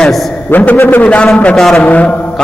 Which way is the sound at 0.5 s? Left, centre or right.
Left.